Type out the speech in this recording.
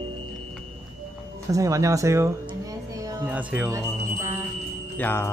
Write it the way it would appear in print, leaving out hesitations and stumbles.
선생님 안녕하세요. 안녕하세요. 안녕하세요. 반갑습니다. 야.